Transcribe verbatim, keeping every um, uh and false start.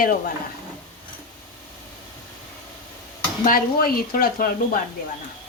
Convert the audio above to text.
ફેરવવાના. બહાર હોય એ થોડા થોડા ડુબાડી દેવાના.